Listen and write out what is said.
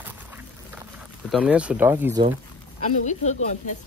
But I mean, it's for doggies though. I mean, we could go and pet.